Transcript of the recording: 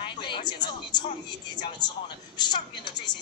对，而且呢，你创意叠加了之后呢，上面的这些。